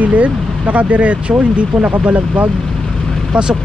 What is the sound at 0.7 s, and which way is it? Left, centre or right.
Speech, right.